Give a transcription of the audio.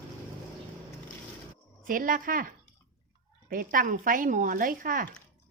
เสร็จแล้วค่ะ ไปตั้งไฟหม้อเลยค่ะ